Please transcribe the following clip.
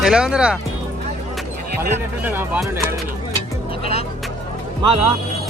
ఎలా ఉందిరా? మాదా?